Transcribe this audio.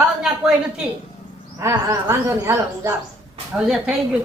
ત્યાં કોઈ નથી. હા હા, વાંધો નહીં, હાલો હું જાઉં. હવે જે થઈ ગયું.